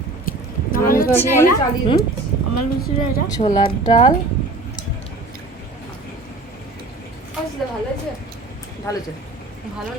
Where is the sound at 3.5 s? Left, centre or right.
Centre.